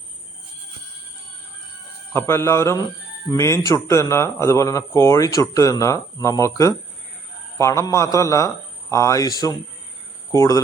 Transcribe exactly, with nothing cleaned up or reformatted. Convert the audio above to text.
അപ്പോൾ എല്ലാവരും മീൻ ചുട്ട് തന്നെ, അതുപോലെ തന്നെ കോഴി ചുട്ട് തന്നെ നമ്മൾക്ക് പണം മാത്രമല്ല ആയുസ്സും കൂടുതൽ.